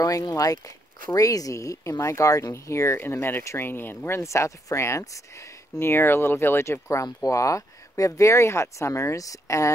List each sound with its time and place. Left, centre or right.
0.0 s speech: left
4.2 s speech: left
5.8 s speech: left
7.2 s speech: left